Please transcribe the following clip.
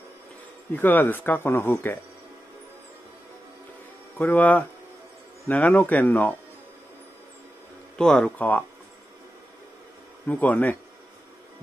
いかがですか、この風景。これは長野県のとある川。向こうね。